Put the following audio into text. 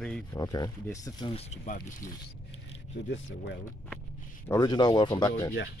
Okay. The citizens to bath the slaves. So this is a well. Original well from back then. Yeah.